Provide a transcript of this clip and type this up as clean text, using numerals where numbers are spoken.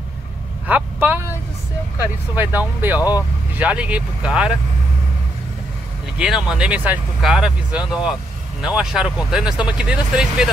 Rapaz do céu, cara, isso vai dar um BO. Já liguei pro cara. Liguei não, mandei mensagem pro cara avisando, ó, não acharam o container. Nós estamos aqui desde as 3:30 da